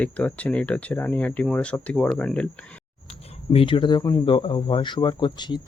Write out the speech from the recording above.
দেখতে পাচ্ছেন এটা হচ্ছে রানীহাটি মোড়ের সবথেকে বড় প্যান্ডেল। ভিডিওটা যখন ভয়েস ওভার করছি।